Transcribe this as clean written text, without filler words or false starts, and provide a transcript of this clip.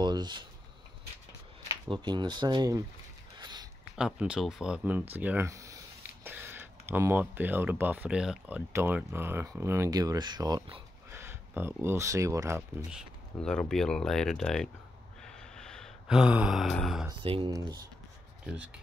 Was looking the same up until 5 minutes ago. I might be able to buff it out, I don't know. I'm going to give it a shot, but we'll see what happens. That'll be at a later date. Things just